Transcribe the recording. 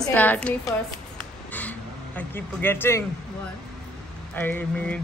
Start. Me first. I keep forgetting. What? I made.